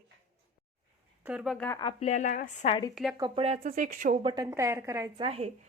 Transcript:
तर बघा, आपल्याला साडीतल्या कपड्याचंच एक शो बटन तयार करायचं आहे.